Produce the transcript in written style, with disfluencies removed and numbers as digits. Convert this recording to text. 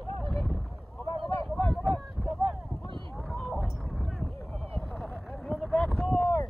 Go back, go back, go back, go back, go back. Get on the back door.